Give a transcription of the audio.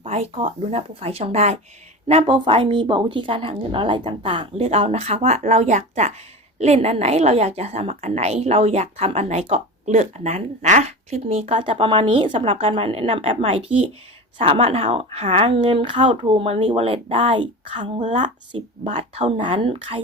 ไปก็ดูหน้าโปรไฟล์ช่องได้ หน้าโปรไฟล์มีบอกวิธีการหาเงินออนไลน์ต่างๆ เลือกเอานะคะว่าเราอยากจะเล่นอันไหน เราอยากจะสมัครอันไหน เราอยากทำอันไหนก็เลือกอันนั้นนะ คลิปนี้ก็จะประมาณนี้สำหรับการมาแนะนำแอปใหม่ที่สามารถหาเงินเข้า True Money Wallet ได้ครั้งละ 10 บาทเท่านั้นใคร